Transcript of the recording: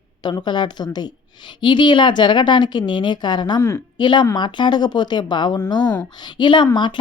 తొణుకలాడుతుంది. ఇది ఇలా జరగడానికి నేనే కారణం, ఇలా మాట్లాడకపోతే బావుణ్ణు, ఇలా.